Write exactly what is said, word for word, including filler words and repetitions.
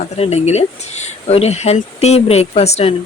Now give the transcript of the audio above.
മാത്രം ഉണ്ടെങ്കിൽ ഒരു ഹെൽത്തി ബ്രേക്ക്ഫാസ്റ്റാണ്.